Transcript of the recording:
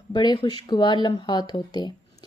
बड़े खुशगवार लम्हात होते।